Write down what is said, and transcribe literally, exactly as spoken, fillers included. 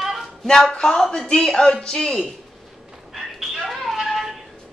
Now call the D O G. Joy.